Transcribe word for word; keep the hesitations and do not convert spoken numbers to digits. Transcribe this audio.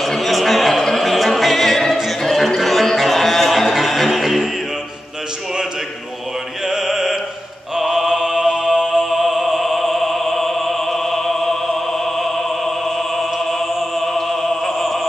Le jour de gloire.